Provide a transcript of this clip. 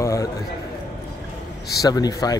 75.